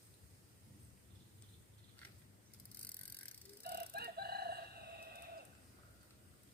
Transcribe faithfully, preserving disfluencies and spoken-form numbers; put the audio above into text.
(no speech)